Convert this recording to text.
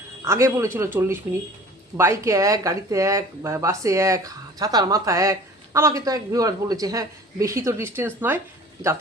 আগে বলেছিল 40 মিনিট। বাইকে এক, গাড়িতে এক, বাসে এক, ছাতার মাথা এক। আমাকে তো এক ভিউয়ার্স বলেছে, হ্যাঁ বেশি তো ডিস্টেন্স নয়।